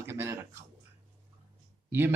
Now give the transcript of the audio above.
के मैंने रखा हुआ है। ये।